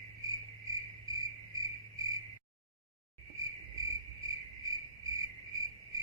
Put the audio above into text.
(no speech)